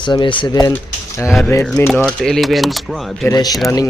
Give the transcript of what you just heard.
A7, Redmi Note 11 fresh running.